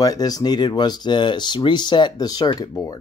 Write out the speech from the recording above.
What this needed was to reset the circuit board.